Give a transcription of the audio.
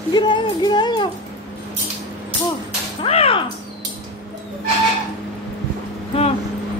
गिराएगा गिराएगा। हाँ हाँ।